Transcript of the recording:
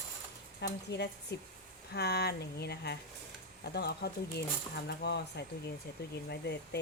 ทำทีละ10พานอย่างนี้นะคะ เราต้องเอาเข้าตู้เย็นทำแล้วก็ใส่ตู้เย็นใส่ตู้เย็นไว้เลย